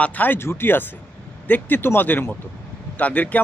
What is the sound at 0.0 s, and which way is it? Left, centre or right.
Speech, left.